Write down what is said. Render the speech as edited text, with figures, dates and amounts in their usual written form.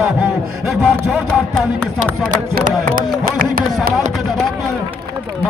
हो, एक बार जोरदार ताली के साथ स्वागत किया जाए। और इसी के सवाल के जवाब में।